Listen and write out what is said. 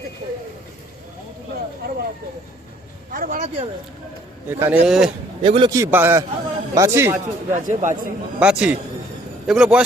এখানে এগুলো কি বাছি? বাছি। এগুলো বয়স?